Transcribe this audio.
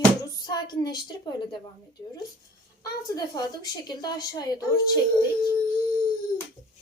Sakinleştirip öyle devam ediyoruz. 6 defa da bu şekilde aşağıya doğru çektik.